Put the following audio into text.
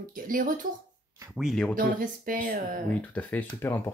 Les retours. Oui, les retours. Dans le respect. Oui, tout à fait, super important.